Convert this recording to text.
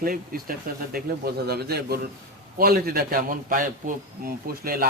স্ট্রাকচারটা দেখলে বোঝা যাবে যে গরুর কোয়ালিটিটা কেমন, পুষলে।